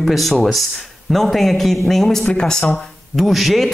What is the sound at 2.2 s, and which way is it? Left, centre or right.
Speech, centre.